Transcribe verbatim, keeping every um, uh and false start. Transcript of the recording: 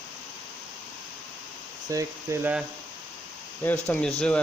Cyk, tyle. Ja już to mierzyłem.